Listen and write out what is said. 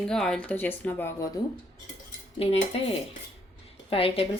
ఇంకా ఆయిల్తో చేసినా బాగోదు. నేనైతే 5 టేబుల్.